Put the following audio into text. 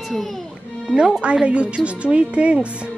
No, Ayla, you choose three things.